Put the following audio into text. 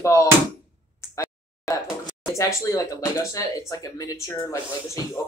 Ball. I got Pokemon. It's actually like a Lego set. It's like a miniature like Lego set. You open.